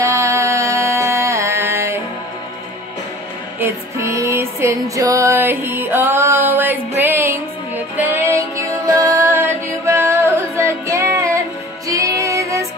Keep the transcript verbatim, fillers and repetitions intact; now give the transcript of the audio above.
It's peace and joy he always brings. You thank you, Lord, you rose again. Jesus.